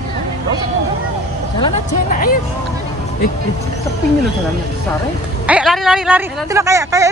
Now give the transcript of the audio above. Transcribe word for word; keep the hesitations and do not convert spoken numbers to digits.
Gak usah, jalan aja enak ayo. Eh, eh, sepi nih loh jalannya besar eh. Ayo lari lari lari. Itu loh kayak kayak.